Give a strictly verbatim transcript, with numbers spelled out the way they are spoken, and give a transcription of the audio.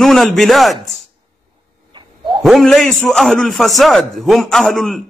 البلاد. هم ليسوا أهل الفساد، هم أهل.